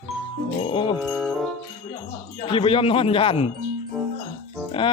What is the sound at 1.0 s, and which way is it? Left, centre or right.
Music, centre.